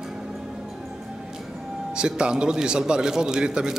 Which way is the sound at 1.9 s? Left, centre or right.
Centre.